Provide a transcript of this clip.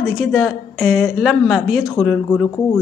بعد كده لما بيدخل الجلوكوز.